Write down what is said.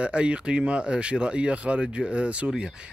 أي قيمة شرائية خارج سوريا.